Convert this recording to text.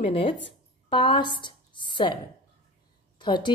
Minutes past 7. 30.